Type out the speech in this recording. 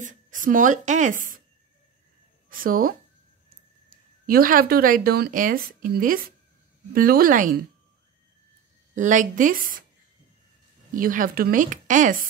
Small s. So you have to write down S in this blue line. Like this, you have to make S.